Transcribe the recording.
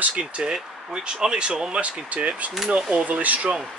Masking tape, which on its own, masking tape's not overly strong.